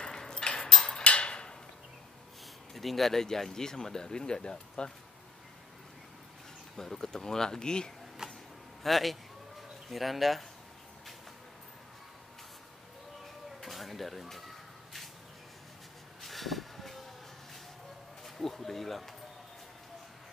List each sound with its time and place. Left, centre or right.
0.0 s a sound: centre
1.0 s tick-tock: left
2.7 s speech: centre; by 4.9 s left
6.8 s speech: centre
8.8 s speech: centre
13.6 s a sound: centre
16.2 s vehicle: centre
18.2 s speech: centre